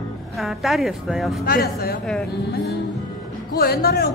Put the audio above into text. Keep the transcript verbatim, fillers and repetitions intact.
아, 딸이었어요. 딸이었어요? 예. 음. 그거 옛날에는.